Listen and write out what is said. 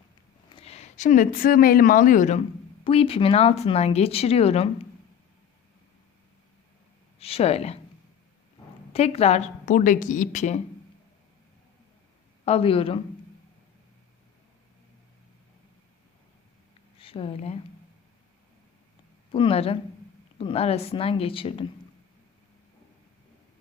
Şimdi tığımı elime alıyorum. Bu ipimin altından geçiriyorum. Şöyle. Tekrar buradaki ipi alıyorum. Şöyle. Bunun arasından geçirdim.